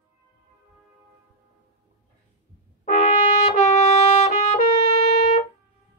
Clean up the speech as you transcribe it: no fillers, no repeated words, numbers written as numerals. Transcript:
(no speech)